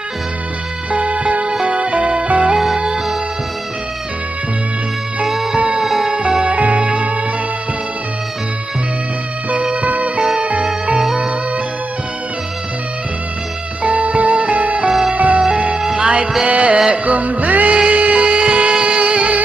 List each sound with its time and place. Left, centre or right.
0.9 s music: right
1.5 s music: right
1.8 s music: right
5.2 s music: centre
6.0 s music: right
9.8 s music: right
10.1 s music: right
13.8 s music: right
14.9 s music: right
15.1 s music: right
16.0 s music: right